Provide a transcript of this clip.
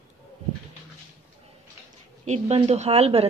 ಇದು ಬಂದು ಹಾಲ್ ಬರುತ್ತೆ.